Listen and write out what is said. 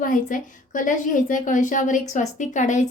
व्हायचं आहे, कलश घ्यायचा आहे, कळशावर एक स्वस्तिक काढायचं.